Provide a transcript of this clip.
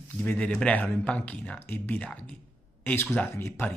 Di vedere Brekalo in panchina e Biraghi, e scusatemi, e Parisi.